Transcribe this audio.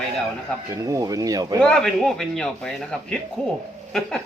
ไปแล้วนะครับ เป็นงูเป็นเหี่ยวไป เออเป็นงูเป็นเหี่ยวไปนะครับพิษคู่